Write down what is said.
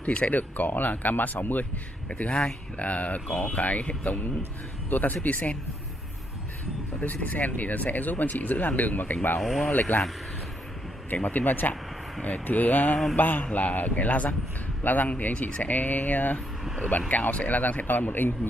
Thì sẽ được có là cam 360. Cái thứ hai là có cái hệ thống Total Safety Sense. Total Safety Sense thì nó sẽ giúp anh chị giữ làn đường và cảnh báo lệch làn, cảnh báo tiền va chạm. Thứ ba là cái la răng. La răng thì anh chị sẽ ở bản cao sẽ la răng sẽ to hơn 1 inch.